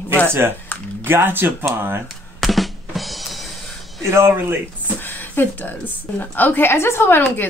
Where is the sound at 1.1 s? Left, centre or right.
Right.